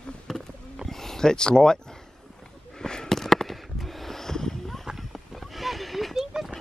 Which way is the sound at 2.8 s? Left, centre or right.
Centre.